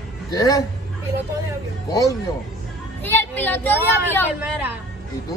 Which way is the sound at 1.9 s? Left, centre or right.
Centre.